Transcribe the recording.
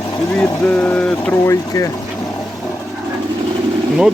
від тройки. Ну,